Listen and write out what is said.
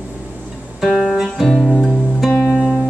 (no speech)